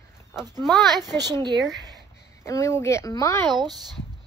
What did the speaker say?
Of my fishing gear, and we will get Miles.